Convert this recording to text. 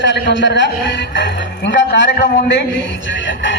తొందరగా ఇంకా కార్యక్రమం ఉంది.